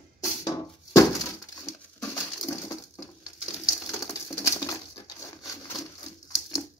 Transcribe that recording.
(no speech)